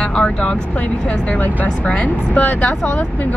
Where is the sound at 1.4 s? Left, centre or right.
Left.